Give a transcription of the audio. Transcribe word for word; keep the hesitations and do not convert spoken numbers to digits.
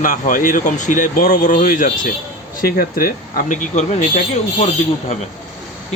না হয়, এরকম সেলাই বড় বড় হয়ে যাচ্ছে, সেক্ষেত্রে আপনি কি করবেন, এটাকে উপর দিকে উঠাবেন। ঠিক।